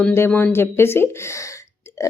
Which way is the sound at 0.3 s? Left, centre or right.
Left.